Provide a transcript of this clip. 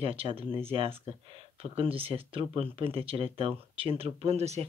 Cea dumnezeiască, făcându-se trup în pântecele tău, ci întrupându-se.